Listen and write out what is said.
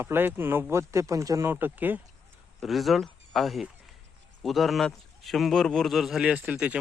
आपला एक 90 ते 95% रिझल्ट आहे. उदाहरणार्थ 100 बोर जर झाले असतील त्याच्या.